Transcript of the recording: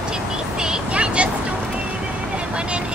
In DC. We just donated and went in.